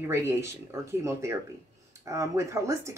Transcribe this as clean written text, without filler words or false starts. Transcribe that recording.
Radiation or chemotherapy. With holistic